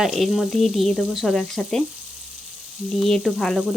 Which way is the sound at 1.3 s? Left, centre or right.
Centre.